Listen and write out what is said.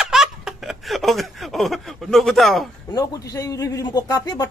Okay, oh, nogud hao? Nogud yu se yu rivilim go kap ya, but